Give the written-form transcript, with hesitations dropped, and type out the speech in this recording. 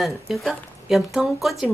이거 염통 꼬집.